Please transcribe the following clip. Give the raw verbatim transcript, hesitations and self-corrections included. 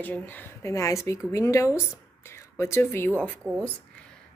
The nice big windows with a view, of course.